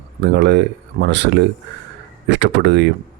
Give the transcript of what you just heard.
നിങ്ങളെ മനസ്സിൽ ഇഷ്ടപ്പെടുകയും.